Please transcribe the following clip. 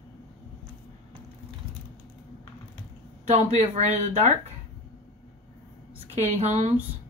Don't Be Afraid of the Dark. It's Katie Holmes.